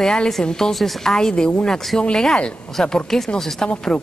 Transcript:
Reales entonces hay de una acción legal? O sea, ¿por qué nos estamos preocupando?